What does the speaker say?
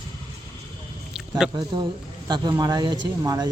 তারপরে মারা গেছে, মারা।